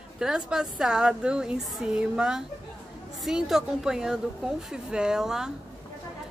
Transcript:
Transpassado em cima, cinto acompanhando com fivela.